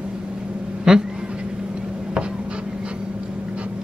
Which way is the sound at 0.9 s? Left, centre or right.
Centre.